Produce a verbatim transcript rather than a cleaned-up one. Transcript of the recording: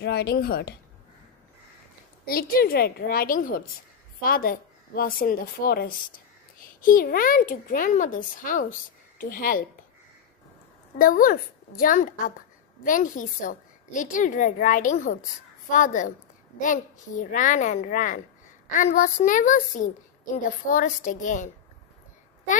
Riding Hood. Little Red Riding Hood's father was in the forest. He ran to grandmother's house to help. The wolf jumped up when he saw Little Red Riding Hood's father. Then he ran and ran and was never seen in the forest again.